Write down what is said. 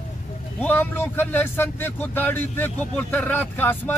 وہ ہم لوگوں کا لائسنس دیکھو، داڑھی دیکھو، بولتے رات کا آسمان۔